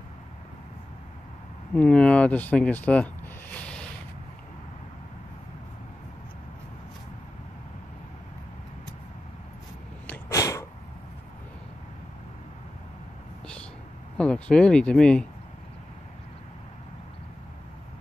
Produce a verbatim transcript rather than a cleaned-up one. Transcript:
No, I just think it's the... That looks early to me.